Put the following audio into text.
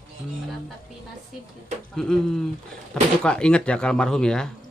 Meratapi nasib gitu, Pak. Tapi suka ingat ya ke almarhum ya.